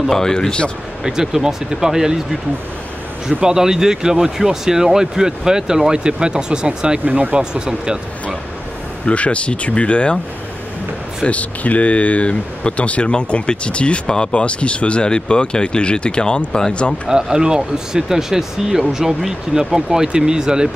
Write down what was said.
Pas réaliste. Exactement, c'était pas réaliste du tout. Je pars dans l'idée que la voiture, si elle aurait pu être prête, elle aurait été prête en 65, mais non pas en 64. Voilà. Le châssis tubulaire, est-ce qu'il est potentiellement compétitif par rapport à ce qui se faisait à l'époque avec les GT40 par exemple? Alors, c'est un châssis aujourd'hui qui n'a pas encore été mis à l'épreuve.